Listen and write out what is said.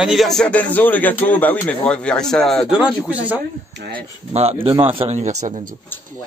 Anniversaire d'Enzo, le gâteau, bah oui, mais vous verrez ça demain du coup, c'est ça? Ouais. Voilà, demain à faire l'anniversaire d'Enzo.